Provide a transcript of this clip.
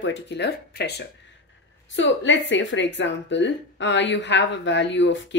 Particular pressure. So let's say, for example, you have a value of K.